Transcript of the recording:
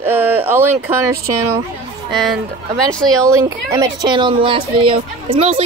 I'll link Connor's channel, and eventually I'll link Emmett's channel in the last video. It's mostly